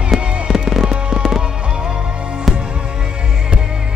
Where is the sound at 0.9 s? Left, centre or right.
Right.